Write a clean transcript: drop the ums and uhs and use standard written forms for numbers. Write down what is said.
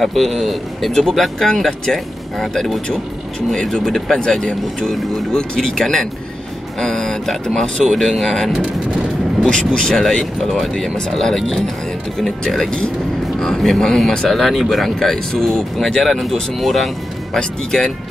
Apa, absorber belakang dah check, tak ada bocor. Cuma absorber depan saja yang bocor, dua-dua kiri kanan. Tak termasuk dengan bush-bush yang lain. Kalau ada yang masalah lagi, yang tu kena check lagi. Memang masalah ni berangkai. So pengajaran untuk semua orang, pastikan.